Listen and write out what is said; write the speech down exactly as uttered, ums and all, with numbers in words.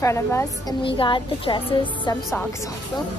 Front of us, and we got the dresses, some socks also.